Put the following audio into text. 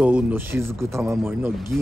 運の雫玉森の銀。